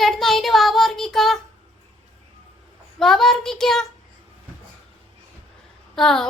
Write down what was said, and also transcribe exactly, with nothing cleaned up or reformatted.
കിടന്ന അതിന് വാവ ഉറങ്ങിക്കോ, വാവ ഉറങ്ങിക്കോ. ആ.